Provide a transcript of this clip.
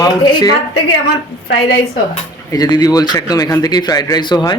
এই ভাত থেকে আমার ফ্রাইড রাইসও হয়। এই যে দিদি বলছে একদম এখান থেকেই ফ্রাইড রাইসও হয়।